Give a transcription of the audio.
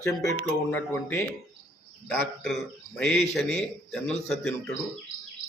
అచ్చంపేటలో ఉన్నటువంటి డాక్టర్ మహేష్ అని general surgeon ఉంటాడు.